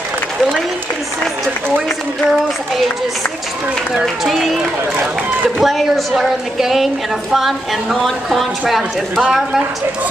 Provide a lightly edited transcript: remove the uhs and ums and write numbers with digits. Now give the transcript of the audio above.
The league consists of boys and girls ages 6 through 13. The players learn the game in a fun and non-contract environment.